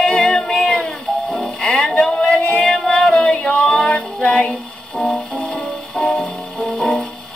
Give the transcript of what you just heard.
Him in and don't let him out of your sight.